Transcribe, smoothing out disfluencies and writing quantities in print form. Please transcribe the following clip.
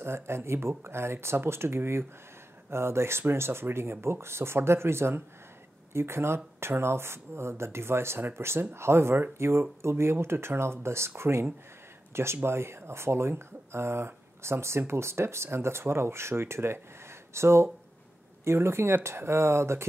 An ebook, and it's supposed to give you the experience of reading a book. So for that reason, you cannot turn off the device 100%. However, you will be able to turn off the screen just by following some simple steps, and that's what I'll show you today. So you're looking at the